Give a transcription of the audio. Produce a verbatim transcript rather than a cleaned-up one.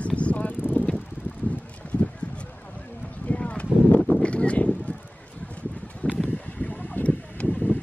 Sorry.